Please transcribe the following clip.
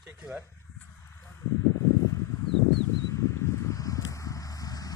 Çekiver.